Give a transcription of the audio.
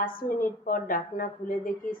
5 minute পর ঢাকনা খুলে দেখি।